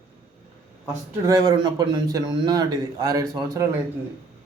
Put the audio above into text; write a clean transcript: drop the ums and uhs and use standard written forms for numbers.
First driver ఉన్నప్పటి నుంచి ఉన్నది ఇది 6-7 సంవత్సరాలు అవుతుంది.